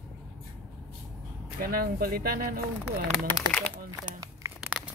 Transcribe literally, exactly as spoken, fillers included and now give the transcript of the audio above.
Kanang palitanan og kuan mga pagkaon sa.